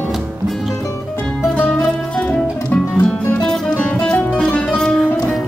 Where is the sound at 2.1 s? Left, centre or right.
Left.